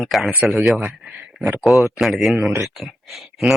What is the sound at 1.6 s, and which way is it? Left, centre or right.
A man's voice, centre.